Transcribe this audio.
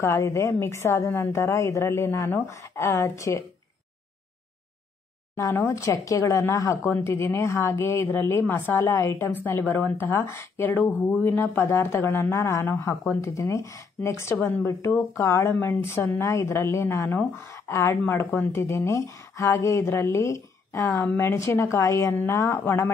ಕಾದಿದೆ. ಮಿಕ್ಸ್ ಆದ ನಂತರ ಇದರಲ್ಲಿ ನಾನು ಚಕ್ಕೆಗಳನ್ನು ಹಾಕ್ಕೊತಿದ್ದೀನಿ. ಹಾಗೆ ಇದರಲ್ಲಿ ಮಸಾಲ ಐಟಮ್ಸ್ನಲ್ಲಿ ಬರುವಂತಹ ಎರಡು ಹೂವಿನ ಪದಾರ್ಥಗಳನ್ನು ನಾನು ಹಾಕ್ಕೊತಿದ್ದೀನಿ. ನೆಕ್ಸ್ಟ್ ಬಂದುಬಿಟ್ಟು ಕಾಳು ಮೆಣಸನ್ನು ಇದರಲ್ಲಿ ನಾನು ಆ್ಯಡ್ ಮಾಡ್ಕೊತಿದ್ದೀನಿ. ಹಾಗೆ ಇದರಲ್ಲಿ ಮೆಣಸಿನಕಾಯಿಯನ್ನು ಒಣ.